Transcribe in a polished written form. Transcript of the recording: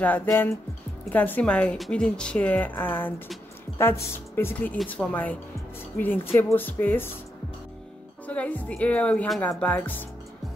Then you can see my reading chair, and that's basically it for my reading table space. So guys, this is the area where we hang our bags.